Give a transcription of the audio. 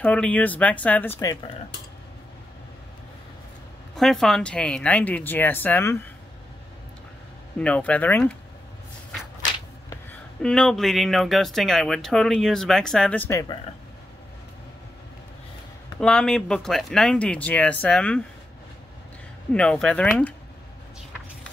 Totally use the backside of this paper. Clairefontaine 90 GSM. No feathering. No bleeding, no ghosting. I would totally use the backside of this paper. Lamy booklet 90 GSM. No feathering.